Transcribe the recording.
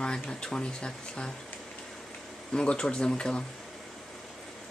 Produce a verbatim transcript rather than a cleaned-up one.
Alright, got twenty seconds left. I'm gonna go towards them and kill them.